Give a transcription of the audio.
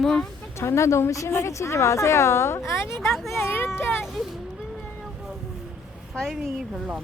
장난 너무 심하게 치지 마세요. 아니, 나 그냥 이렇게 타이밍이 별로 안.